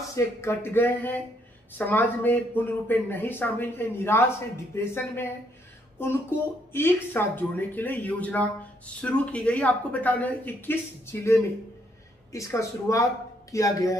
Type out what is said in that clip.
से कट गए हैं, समाज में पूर्ण रूप से नहीं शामिल है, निराश है, डिप्रेशन में है, उनको एक साथ जोड़ने के लिए योजना शुरू की गई। आपको बताना है कि किस जिले में इसका शुरुआत किया गया।